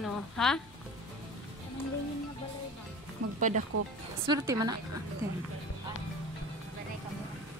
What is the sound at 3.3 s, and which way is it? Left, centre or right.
Speech, right.